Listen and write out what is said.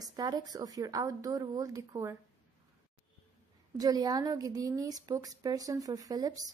Aesthetics of your outdoor wall decor. Giuliano Ghidini, spokesperson for Philips,